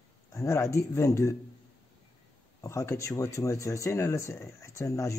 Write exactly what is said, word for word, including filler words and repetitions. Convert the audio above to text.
هنا راه عندي اثنين وعشرين، واخا كتشوفوا نتوما تسعة وتسعين ولا حتى.